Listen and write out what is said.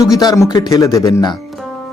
প্রতিযোগিতার মুখে ঠেলে দেবেন না।